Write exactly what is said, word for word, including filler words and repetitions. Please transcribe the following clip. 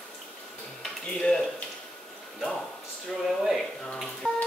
Eat it. No, just throw it away. No.